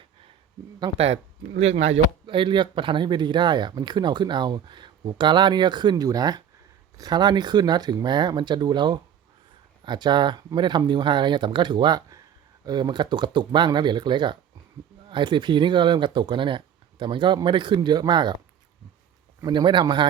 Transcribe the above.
ตั้งแต่เลือกนายกไอ้เลือกประธานาธิบดีได้อะมันขึ้นเอาขึ้นเอาโหกาล่านี่ก็ขึ้นอยู่นะ คาร่านี่ขึ้นนะ ถึงแม้มันจะดูแล้ว อาจจะไม่ได้ทำ new high อะไรเงี้ยแต่มันก็ถือว่า เออมันกระตุกกระตุกบ้างนะเหรียญเล็กๆอ่ะ ICP นี่ก็เริ่มกระตุกกันนะเนี่ย แต่มันก็ไม่ได้ขึ้นเยอะมากอ่ะ มันยังไม่ทำ high.